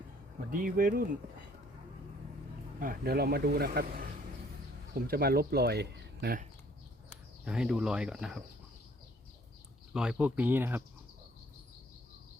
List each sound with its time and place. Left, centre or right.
0.5 s speech: right
2.8 s speech: right
7.4 s speech: centre
9.9 s speech: centre